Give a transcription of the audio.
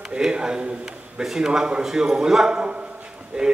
Al vecino más conocido como el Vasco.